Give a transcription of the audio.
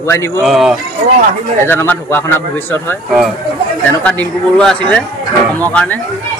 আগুৱাই নিব। এজন আমাৰ ঢকুৱাখনা ভৱিষ্যত হয়। তেনেকুৱা ডিম্পু বৰুৱা আছিলে অসমৰ কাৰণে।